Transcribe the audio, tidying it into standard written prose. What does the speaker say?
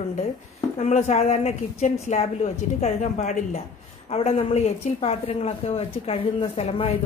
നമ്മൾ സാധാരണ കിച്ചൺ സ്ലാബിൽ വെച്ചിട്ട് കഴുകാൻ പാടില്ല. അവിടെ നമ്മൾ എച്ചിൽ പാത്രങ്ങളൊക്കെ വെച്ച് കഴുകുന്ന സ്ഥലമായത്.